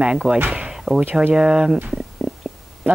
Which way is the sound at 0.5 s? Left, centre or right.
Centre.